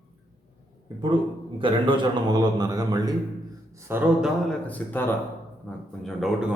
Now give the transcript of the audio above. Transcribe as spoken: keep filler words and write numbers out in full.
ఇప్పుడు ఇంకా రెండో చరణం మొదలవుతుంది అనగా మళ్ళీ సరోదా లేక సితారా, నాకు కొంచెం డౌట్గా.